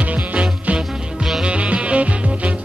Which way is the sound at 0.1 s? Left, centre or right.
Right.